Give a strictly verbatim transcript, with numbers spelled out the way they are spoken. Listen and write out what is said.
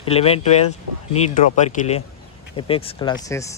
Eleven twelfth NEET dropper के लिए apex classes.